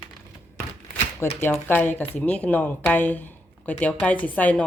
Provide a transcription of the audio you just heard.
ก๋วยเตี๋ยวไก่ก็สิมีน่องไก่ก๋วยเตี๋ยวไก่สิใส่น่อง